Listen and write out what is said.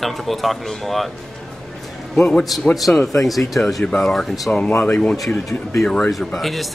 Comfortable talking to him a lot. What's some of the things he tells you about Arkansas and why they want you to be a Razorback? He just